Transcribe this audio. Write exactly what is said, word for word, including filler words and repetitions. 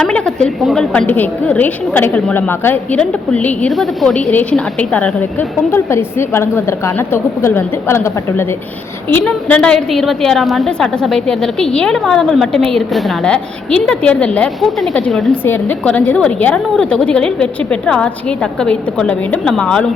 தமிழகத்தில் பொங்கல் பண்டிகைக்கு ரேஷன் கடைகள் மூலமாக இரண்டு புள்ளி இருபது கோடி ரேஷன் அட்டைதாரர்களுக்கு பொங்கல் பரிசு வழங்குவதற்கான தொகுப்புகள் வந்து வழங்கப்பட்டுள்ளது. இன்னும் ரெண்டாயிரத்தி இருபத்தி ஆறாம் ஆண்டு சட்டசபை தேர்தலுக்கு ஏழு மாதங்கள் மட்டுமே இருக்கிறதுனால இந்த தேர்தலில் கூட்டணி கட்சிகளுடன் சேர்ந்து குறைஞ்சது ஒரு இருநூறு தொகுதிகளில் வெற்றி பெற்று ஆட்சியை தக்க வைத்துக் கொள்ள வேண்டும் நம்ம ஆளும்.